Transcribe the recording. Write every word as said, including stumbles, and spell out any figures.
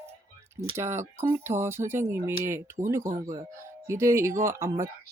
진짜 컴퓨터 선생님이 돈을 거는 거예요. 니들 이거 안 맞.